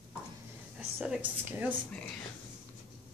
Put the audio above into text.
Aesthetic scares me.